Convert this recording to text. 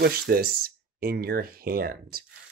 Squish this in your hand.